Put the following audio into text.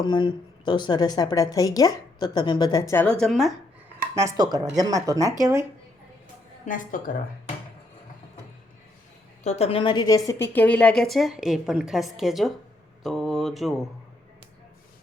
ખમણ તો સરસ આપણા થઈ ગયા. તો તમે બધા ચાલો જમવા, નાસ્તો કરવા. જમવા તો ના કહેવાય, નાસ્તો કરવા. તો તમને મારી રેસીપી કેવી લાગે છે એ પણ ખાસ કહેજો. તો જુઓ.